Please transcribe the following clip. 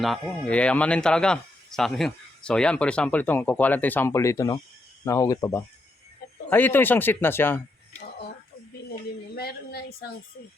Na, oh, yayamanin talaga. Sabi ko. So yan, for example, ito, kukuha lang tayo sample dito, no? Nahugot pa ba? Ito, Ay, ito isang seat na siya. Oo, pag binili mo, meron na isang set.